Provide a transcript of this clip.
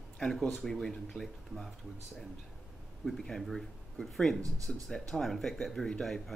And of course we went and collected them afterwards, and we became very good friends since that time. In fact, that very day,